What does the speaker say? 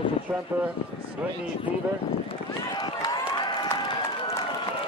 Tremper, Brittany Fever.